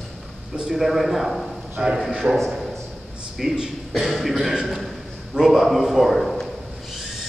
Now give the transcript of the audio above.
Let's do that right now. Add control, speech, speech recognition, robot, move forward.